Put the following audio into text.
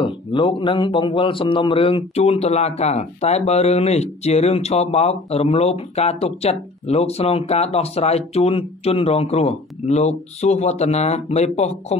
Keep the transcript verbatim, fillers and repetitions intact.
លោកនឹងបង្វិលសំណុំរឿងជូនតុលាការ តែបើរឿងនេះជារឿងឆបោករំលោភការទុកចិត្ត លោកស្នងការដោះស្រាយជូនជនរងគ្រោះ។ លោកសួសវឌ្ឍនា មេប៉ុស្តិ៍ឃុំ។